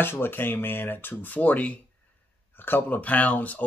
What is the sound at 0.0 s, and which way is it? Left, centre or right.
Speech, left.